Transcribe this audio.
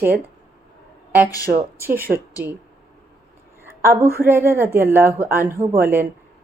166। আবু হুরায়রা রাদিয়াল্লাহু আনহু বলেন,